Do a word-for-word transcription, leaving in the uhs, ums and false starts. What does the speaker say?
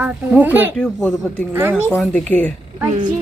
மூக்கில் டியூப் போகுது பார்த்தீங்களா குழந்தைக்கு?